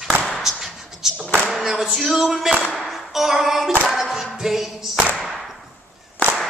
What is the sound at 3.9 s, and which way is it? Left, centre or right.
Music, centre.